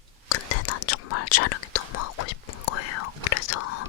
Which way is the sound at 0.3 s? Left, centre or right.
Left.